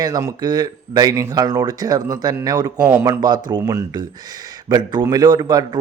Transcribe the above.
നമുക്ക് ഡൈനിങ് ഹാളിനോട് ചേർന്ന് തന്നെ ഒരു കോമൺ ബാത്റൂം ഉണ്ട്. ബെഡ്റൂമിൽ ഒരു.